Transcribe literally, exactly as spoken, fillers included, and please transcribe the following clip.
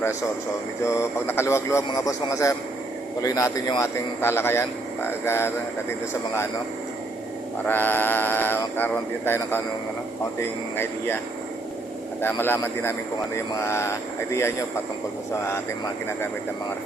Compressor. So medyo pag nakaluwag-luwag mga boss, mga sir, tuloy natin yung ating talakayan pag uh, dating doon sa mga ano, para magkaroon din tayo ng kanong, ano, kaunting idea at uh, malaman din namin kung ano yung mga idea nyo patungkol sa ating mga ginagamit ng mga.